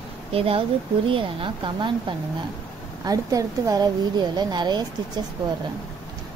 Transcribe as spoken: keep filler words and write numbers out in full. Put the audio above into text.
ஏதாவது புரியலைன்னா கமெண்ட் பண்ணுங்கள். அடுத்தடுத்து வர வீடியோவில் நிறைய ஸ்டிச்சஸ் போடுறேன்.